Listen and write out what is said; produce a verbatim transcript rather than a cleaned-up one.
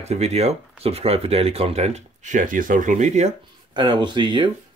The video, subscribe for daily content, share to your social media, and I will see you.